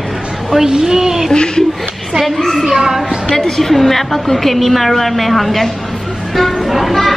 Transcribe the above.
Oh yeah. Le të shifim mrapa kur kemi mbaruar me hangër.